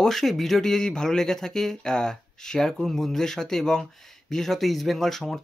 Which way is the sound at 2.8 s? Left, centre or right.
Centre.